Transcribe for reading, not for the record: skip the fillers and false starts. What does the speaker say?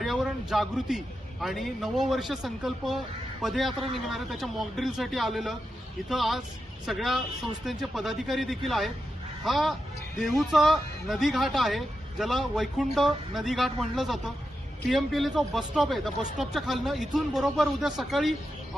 पर्यावरण जागृती आणि नववर्ष संकल्प पदयात्रा निघणार आहे, त्याच्या मॉकड्रिलसाठी आलेलं. इथं आज सगळ्या संस्थेचे पदाधिकारी देखील आहेत. हा देहूचा नदी घाट आहे, ज्याला वैकुंठ नदी घाट म्हणलं जातं. PMPLचा बस स्टॉप आहे, त्या बस स्टॉपच्या खालनं इथून बरोबर उद्या सकाळी.